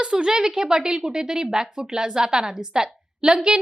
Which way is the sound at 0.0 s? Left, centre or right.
Right.